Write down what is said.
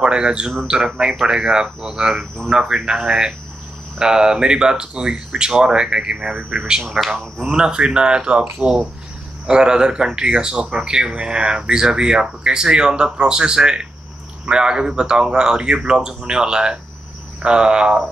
पड़ेगा, जुनून तो रखना ही पड़ेगा आपको अगर घूमना फिरना है। मेरी बात कोई कुछ और है क्योंकि मैं अभी प्रिपरेशन में लगा हूँ। घूमना फिरना है तो आपको अगर अदर कंट्री का शौक रखे हुए हैं, वीज़ा भी आपको कैसे ही on the process है, मैं आगे भी बताऊंगा। और ये ब्लॉग जो होने वाला है।